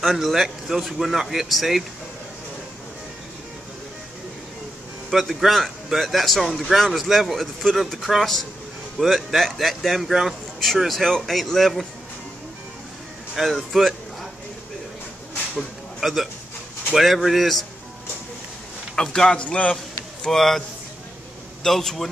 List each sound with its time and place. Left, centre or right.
0.1 s speech: centre
5.1 s speech: centre
13.3 s speech: centre
16.0 s a man's voice: centre
18.9 s speech: centre
19.4 s a man's voice: left
20.2 s speech: centre
21.6 s speech: centre